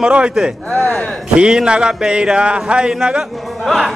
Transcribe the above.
Marohayte kii naga bayraa haynaga.